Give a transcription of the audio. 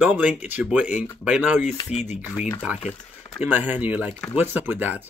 Don't blink, it's your boy Ink. By now you see the green packet in my hand and you're like, what's up with that?